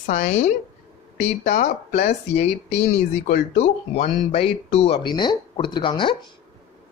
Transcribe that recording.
Sin theta plus 18 is equal to 1 by 2 அப்படின்னு கொடுத்துருக்காங்க.